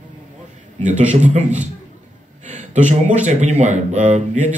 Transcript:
Нет, то, что вы можете, я понимаю. Я не